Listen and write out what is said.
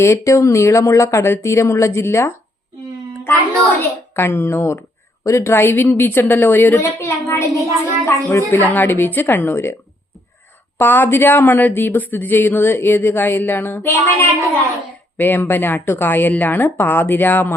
ഏറ്റവും നീളമുള്ള കടൽ തീരമുള്ള ജില്ല? കണ്ണൂർ. കണ്ണൂർ. ഒരു drive in beach ഉണ്ടല്ലോ, ഒരേ ഒരു മുഴപ്പിലങ്ങാട് ബീച്ച് കണ്ണൂര്. പാതിരാമണൽ ദ്വീപ് സ്ഥിതി ചെയ്യുന്നത് ഏത് കായലിലാണ്? വേമ്പനാട്ടുകായലിലാണ് പാതിരാ.